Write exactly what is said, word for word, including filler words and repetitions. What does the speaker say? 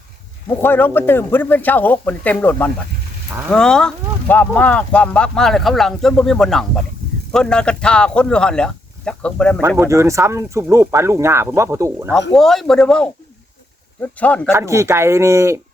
หมูค่อยลงไปตื่มเพิ่นเป็นชาวหกมันเต็มรถมันบัดเออความมาความบักมาเลยเขาหลังจนบ่มีบ่หนังบัดนี้เพิ่นน่ะก็ทาคนอยู่หั่นแหละจักเขิงบ่ได้ มันบ่ยืนซ้ำชุบรูปปานลูกหญ้าผมว่าประตูนะ เอาโอ้ยบ่ได้เว้าจุดช่อนกัน คันขี่ไก่นี่